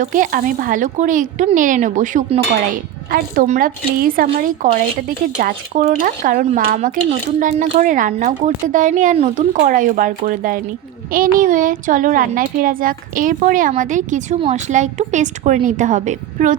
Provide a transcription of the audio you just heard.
ওকে আমি ভালো করে একটু নেড়ে নেবো শুকনো কড়াইয়ে। আর তোমরা প্লিজ আমার এই কড়াইটা দেখে জাজ করো না, কারণ মা আমাকে নতুন রান্নাঘরে রান্নাও করতে দেয়নি আর নতুন কড়াইও বার করে দেয়নি। এনিওয়ে, চলো রান্নায় ফেরা যাক। এরপরে আমাদের কিছু মশলা একটু পেস্ট করে নিতে হবে।